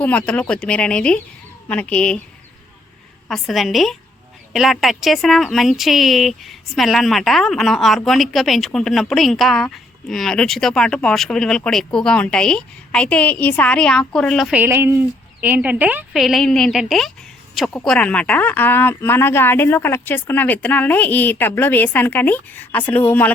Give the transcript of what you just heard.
మొత్తంలో కొత్తిమీర అనేది మనకి వస్తుందండి. ఇలా టచ్ చేసిన మంచి స్మెల్ అనమాట. మనం ఆర్గానిక్గా పెంచుకుంటున్నప్పుడు ఇంకా రుచితో పాటు పోషక విలువలు కూడా ఎక్కువగా ఉంటాయి. అయితే ఈసారి ఆకుకూరల్లో ఫెయిల్ అయింది ఏంటంటే చుక్కకూర అనమాట. మన గార్డెన్లో కలెక్ట్ చేసుకున్న విత్తనాలనే ఈ టబ్లో వేసాను, కానీ అసలు.